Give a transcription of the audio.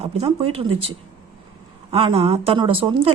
அப்படி தான் போயிட்டு இருந்துச்சு. ஆனால் தன்னோட சொந்த